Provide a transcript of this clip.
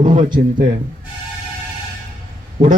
ಉಡುವ ಚಿಂತೆ.